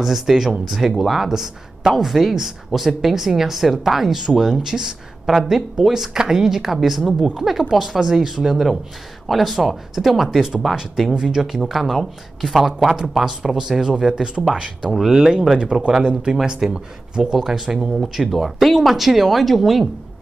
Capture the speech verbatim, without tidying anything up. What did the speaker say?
Estejam desreguladas, talvez você pense em acertar isso antes para depois cair de cabeça no bulk. Como é que eu posso fazer isso, Leandrão? Olha só, você tem uma testo baixa? Tem um vídeo aqui no canal que fala quatro passos para você resolver a testo baixa. Então lembra de procurar Leandro Twin mais tema. Vou colocar isso aí num outdoor. Tem uma tireoide ruim?